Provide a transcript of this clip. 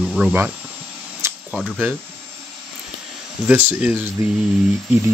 Robot quadruped. This is the